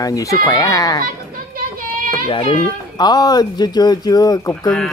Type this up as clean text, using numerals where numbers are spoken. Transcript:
Nhiều sức khỏe ha. Dạ đương. Chưa chưa chưa cục cưng.